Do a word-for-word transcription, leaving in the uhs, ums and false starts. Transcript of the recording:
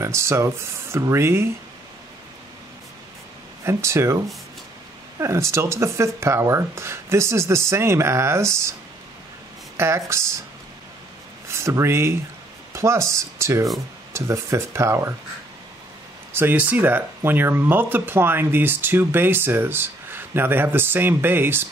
So three and two, and it's still to the fifth power. This is the same as x three plus two to the fifth power. So you see that when you're multiplying these two bases, now they have the same base,